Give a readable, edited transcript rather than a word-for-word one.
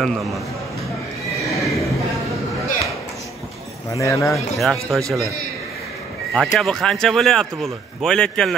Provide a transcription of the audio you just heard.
Mana yana yaxshi toychalar. Aka, bu qancha bo'lyapti bu? Boylayotganlar.